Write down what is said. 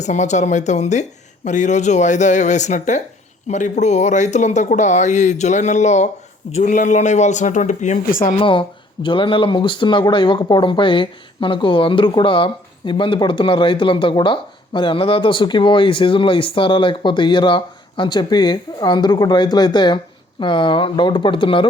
సమాచారం అయితే ఉంది. మరి ఈరోజు వాయిదా వేసినట్టే. మరి ఇప్పుడు రైతులంతా కూడా ఈ జూలై నెలలో, జూన్ నెలలోనే ఇవ్వాల్సినటువంటి పిఎం కిసాన్ను జూలై నెల ముగుస్తున్నా కూడా ఇవ్వకపోవడంపై మనకు అందరూ కూడా ఇబ్బంది పడుతున్నారు రైతులంతా కూడా. మరి అన్నదాత సుఖీభవ ఈ సీజన్లో ఇస్తారా లేకపోతే ఇయ్యరా అని చెప్పి అందరూ కూడా రైతులు అయితే డౌట్ పడుతున్నారు.